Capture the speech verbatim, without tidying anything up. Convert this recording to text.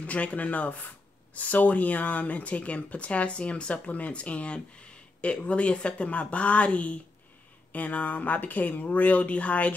Drinking enough sodium and taking potassium supplements, and it really affected my body, and um, I became real dehydrated.